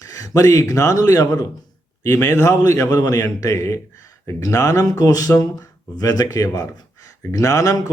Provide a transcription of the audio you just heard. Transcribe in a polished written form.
మరి ఈ జ్ఞానులు ఎవరు, ఈ మేధావులు ఎవరు అని అంటే జ్ఞానం కోసం వెదకేవారు, జ్ఞానం.